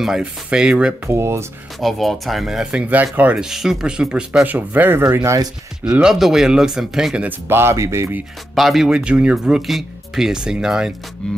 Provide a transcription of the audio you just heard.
My favorite pulls of all time. And I think that card is super, super special. Very, very nice. Love the way it looks in pink. And it's Bobby, baby. Bobby Witt Jr. rookie, PSA 9.